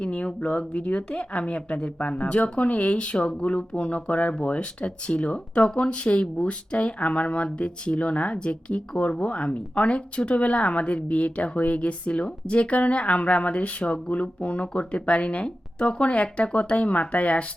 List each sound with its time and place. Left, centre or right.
0.0 s speech: left